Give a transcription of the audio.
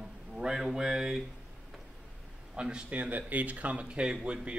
Right away, understand that h comma k would be